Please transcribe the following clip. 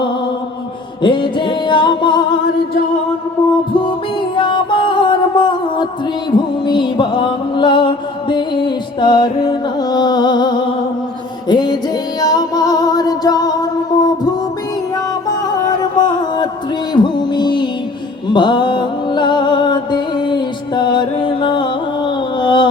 এ যে আমার জন্মভূমি, আমার মাতৃভূমি, বাংলাদেশ তার নাম। এ যে আমার জন্মভূমি, আমার মাতৃভূমি, বাংলাদেশ তার নাম।